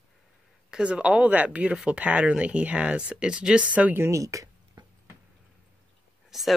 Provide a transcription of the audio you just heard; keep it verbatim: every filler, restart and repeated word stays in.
Because of all that beautiful pattern that he has. It's just so unique. So.